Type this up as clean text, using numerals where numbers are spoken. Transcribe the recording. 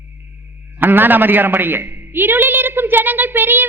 அந்த 4ஆம் அதிகாரம் படிங்க. இருளில் இருக்கும் ஜனங்கள் பெரிய.